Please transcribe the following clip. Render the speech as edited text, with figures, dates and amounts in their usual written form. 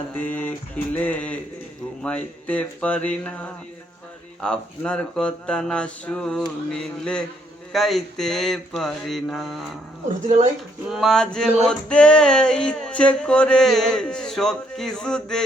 দেখিলে ঘুমাইতে পারি না, আপনার কথা না শুনিলে খাইতে পারি না। মাঝে মধ্যে ইচ্ছে করে সব কিছু।